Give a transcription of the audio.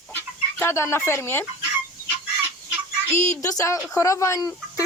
Tada na fermie. I do zachorowań to